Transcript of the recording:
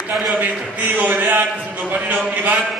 Secretario Administrativo de ACS, el compañero Iván.